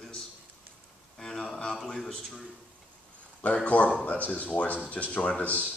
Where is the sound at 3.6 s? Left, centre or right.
Left.